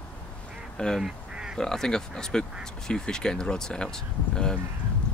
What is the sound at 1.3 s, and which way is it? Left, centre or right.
Duck, centre.